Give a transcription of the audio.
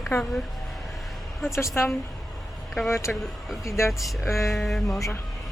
Ciekawy. Chociaż tam kawałeczek widać morze.